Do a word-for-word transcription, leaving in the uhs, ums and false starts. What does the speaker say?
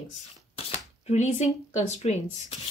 Releasing constraints.